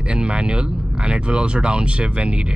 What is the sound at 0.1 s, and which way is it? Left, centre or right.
Speech, right.